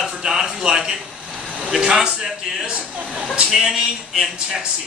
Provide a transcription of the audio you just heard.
For Don if you like it. The concept is tanning and texing.